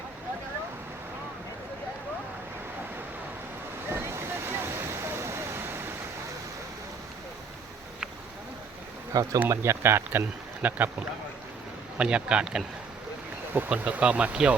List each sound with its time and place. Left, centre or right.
3.8 s a sound: right
9.1 s speech: right
9.5 s speech: right
11.9 s speech: centre
13.5 s speech: right